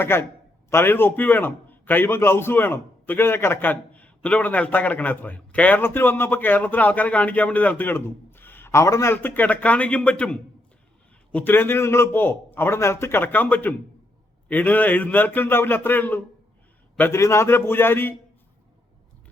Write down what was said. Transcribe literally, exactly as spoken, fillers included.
കിടക്കാൻ തലയിൽ തൊപ്പി വേണം, കൈമ ഗ്ലൗസ് വേണം, ഇതൊക്കെ കിടക്കാൻ. എന്നിട്ട് ഇവിടെ നിലത്താ കിടക്കണേ അത്ര. കേരളത്തിൽ വന്നപ്പോൾ കേരളത്തിലെ ആൾക്കാരെ കാണിക്കാൻ വേണ്ടി നിലത്ത് കിടന്നു. അവിടെ നിലത്ത് കിടക്കാനെങ്കിലും പറ്റും. ഉത്തരേന്ത്യയിൽ നിങ്ങൾ പോ, അവിടെ നിലത്ത് കിടക്കാൻ പറ്റും. എഴു എഴുന്നേൽക്കലുണ്ടാവില്ല, അത്രയേ ഉള്ളൂ. ബദ്രീനാഥിലെ പൂജാരി.